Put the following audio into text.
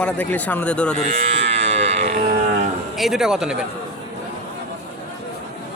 আমরা দেখলে সামনে দিয়ে দৌড়াদৌড়ি। এই দুটো কত নেবেন?